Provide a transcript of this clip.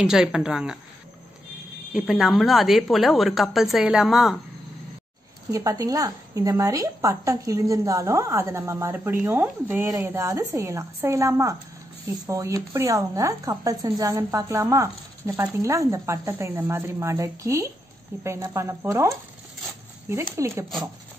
Enjoy பண்றாங்க. இப்போ நம்மளும் அதே போல ஒரு கப்பல் செய்யலாமா? இங்க பாத்தீங்களா, இந்த மாதிரி பட்டம் கிழிஞ்சிருந்தாலும் அதை நம்ம மறுபடியும் வேற ஏதாவது செய்யலாம். செய்யலாமா? இப்போ எப்படி அவங்க கப்பல் செஞ்சாங்கன்னு பார்க்கலாமா? இந்த பாத்தீங்களா, இந்த பட்டத்தை இந்த மாதிரி மடக்கி இப்போ என்ன பண்ண போறோம், இதை கிழிக்க போறோம்.